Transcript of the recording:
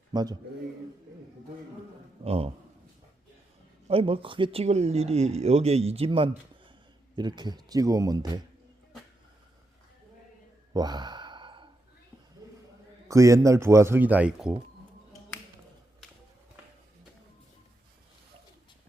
맞아. 어. 아니 뭐 크게 찍을 일이 여기에 이 집만 이렇게 찍으면 돼. 와. 그 옛날 부화석이 다 있고.